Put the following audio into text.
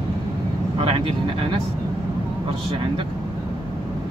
راه عندي لهنا انس، رجع عندك.